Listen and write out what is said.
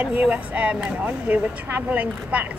US airmen on who were travelling back.